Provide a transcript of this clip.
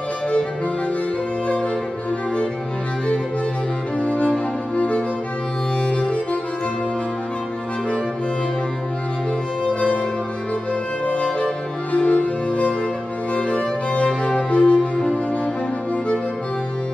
(no speech)